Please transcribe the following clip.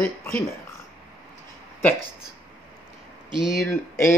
Primaire. Texte. Il est